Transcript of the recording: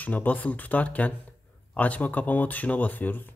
Tuşuna basılı tutarken açma kapama tuşuna basıyoruz.